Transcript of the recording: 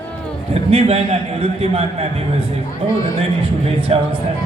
રજનીભાઈના નિવૃત્તિમાનના દિવસે બહુ હૃદયની શુભેચ્છાઓ સાથે.